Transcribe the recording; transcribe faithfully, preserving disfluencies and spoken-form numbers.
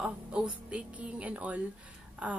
Of oath-taking and all. Uh,